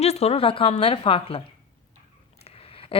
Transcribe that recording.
Soru rakamları farklı.